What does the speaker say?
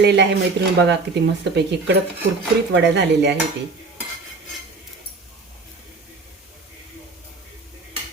आहे मैत्रिणी, बघा किती मस्तपैकी कडक कुरकुरीत वड्या झालेल्या आहे ते.